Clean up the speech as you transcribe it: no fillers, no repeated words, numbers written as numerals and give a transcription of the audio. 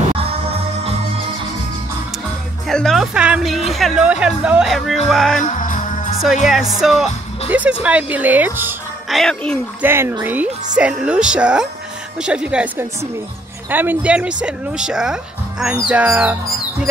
Hello family, hello, hello everyone. So yes, so this is my village. I am in Dennery, St. Lucia. I'm not sure if you guys can see me. I'm in Dennery, St. Lucia, and you